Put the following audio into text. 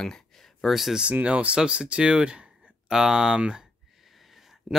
Versus No Substitute. No.